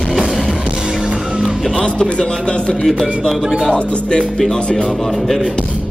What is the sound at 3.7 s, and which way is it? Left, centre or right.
Speech, left.